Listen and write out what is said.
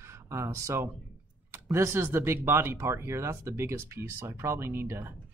So this is the big body part here. That's the biggest piece, so I probably need to